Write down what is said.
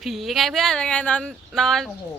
ผีไงเพื่อนยังไงนอนนอน โอ้โห